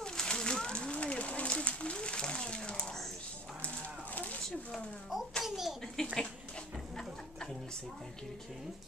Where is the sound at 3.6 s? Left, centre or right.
Left.